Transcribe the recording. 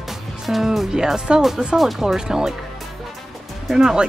So yeah, the solid color is kind of like, they're not like